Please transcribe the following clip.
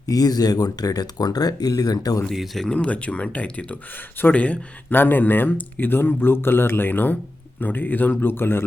ಈಸಿಯಾಗಿ ಒಂದು ಟ್ರೇಡ್ ಎತ್ಕೊಂಡ್ರೆ ಇಲ್ಲಿ ಗಂಟೆ ಒಂದು ಈಸಿಯಾಗಿ ನಿಮ್ಗೆ ಅಚೀವ್ಮೆಂಟ್ ಆಯ್ತಿತ್ತು. ಸೊ ನೋಡಿ, ನಾನು ನಿನ್ನೆ ಇದೊಂದು blue colour line ನೋಡಿ, ಇದೊಂದು ಬ್ಲೂ ಕಲರ್.